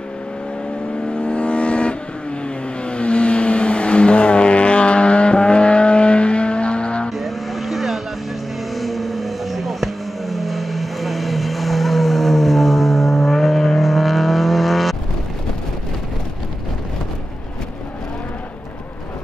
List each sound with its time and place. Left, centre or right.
1.0 s vehicle: left
7.1 s vehicle: centre